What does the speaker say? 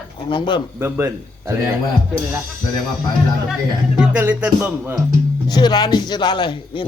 ของน้องเบิ้ม เบิ้มเบิ้ล แสดงว่า ชื่ออะไรนะ แสดงว่าป๋าซาโตเก้ Little Little เบิ้มเออ ชื่อร้านนี่ชื่อร้านอะไรนี่